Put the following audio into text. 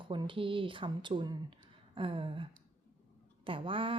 คนที่ค้ำจุน แต่ว่า